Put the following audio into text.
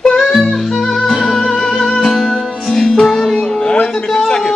Running with the